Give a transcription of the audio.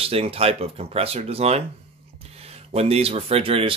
Type of compressor design. When these refrigerators